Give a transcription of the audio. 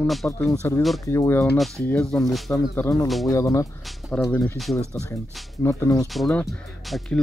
Una parte de un servidor que yo voy a donar, si es donde está mi terreno, lo voy a donar para beneficio de estas gentes. No tenemos problema. Aquí.